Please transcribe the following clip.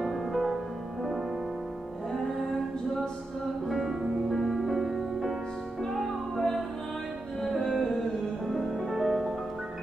And just a kiss, oh, and like this.